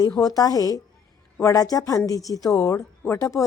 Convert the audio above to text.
होत आहे वडाच्या फांदीची तोड.